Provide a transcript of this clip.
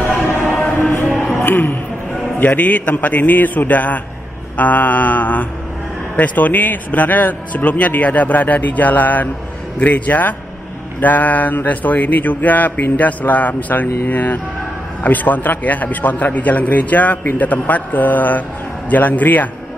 Jadi tempat ini sudah resto ini sebenarnya sebelumnya dia berada di Jalan Gereja, dan resto ini juga pindah setelah misalnya habis kontrak ya, habis kontrak di Jalan Gereja pindah tempat ke Jalan Gria.